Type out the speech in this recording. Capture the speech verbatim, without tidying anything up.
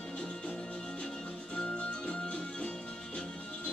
(no speech)